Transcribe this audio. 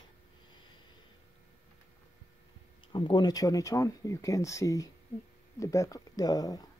I'm going to turn it on. You can see the back, the